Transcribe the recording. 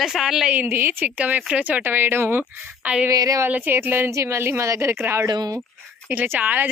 సార్లు అయింది చిక్కం ఎక్కడో చోట వేయడము, అది వేరే వాళ్ళ చేతిలో నుంచి మళ్ళీ మా దగ్గరికి రావడము, ఇట్లా చాలా.